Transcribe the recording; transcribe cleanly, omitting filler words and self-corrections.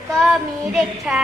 ก็มีเด็กชาย